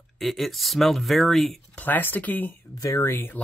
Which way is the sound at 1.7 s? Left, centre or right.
Left.